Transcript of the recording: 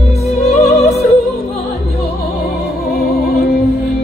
수수만 년.